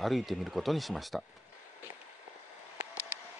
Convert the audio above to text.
歩いてみることにしました。